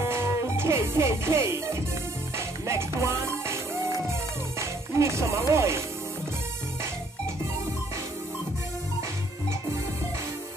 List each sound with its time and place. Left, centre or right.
0.0 s music: right
5.5 s speech: right